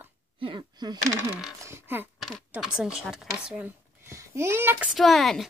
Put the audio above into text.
Don't slingshot across the room. Next one.